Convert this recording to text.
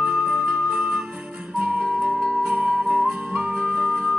(no speech)